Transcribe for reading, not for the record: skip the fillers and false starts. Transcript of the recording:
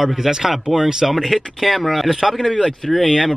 Because that's kind of boring. So I'm gonna hit the camera and it's probably gonna be like 3 a.m.